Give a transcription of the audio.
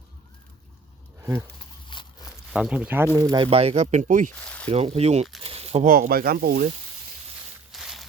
ตามธรรมชาติไม่เป็นไรใบก็เป็นปุ้ยพี่น้องพยุงพอๆกับใบก้ามปูเลย